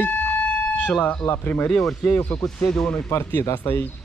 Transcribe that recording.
Și la primărie Orhei au făcut sediul unui partid. Asta e.